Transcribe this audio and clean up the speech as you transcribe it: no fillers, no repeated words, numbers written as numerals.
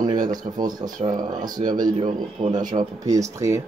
Ni vet jag ska fortsätta köra, alltså göra videor på när jag kör på PS3.